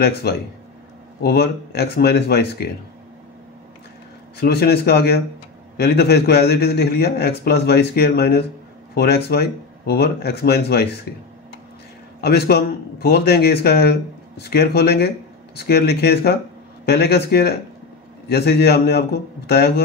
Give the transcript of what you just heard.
X y over x minus y square। Solution इसका आ गया। पहली दफ़े इसको as it is लिख लिया, x plus y square minus 4xy over x minus y square। अब इसको हम खोल देंगे, इसका स्क्वायर खोलेंगे, स्क्वायर लिखें, इसका पहले का स्क्वायर है जैसे ये हमने आपको बताया हुआ।